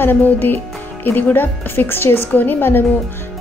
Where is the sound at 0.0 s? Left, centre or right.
Left.